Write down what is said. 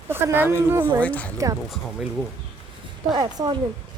รถคันนั้น ไม่รู้ เหมือน เขาให้ถ่ายรูป กับ เขาไม่รู้ ต้องแอบซ่อนอยู่